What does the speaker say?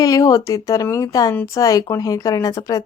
होती. तर मी त्यांचं ऐकून हे करण्याचा प्रयत्न.